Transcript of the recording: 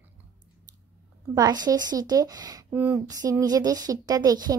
বাসের সিটে নিজেদের সিটটা দেখে।